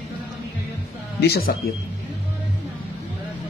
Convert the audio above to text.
Di siya sakit.